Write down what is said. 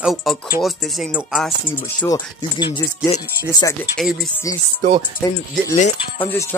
Oh, of course, this ain't no IC, but sure, you can just get this at the ABC store and get lit. I'm just trying.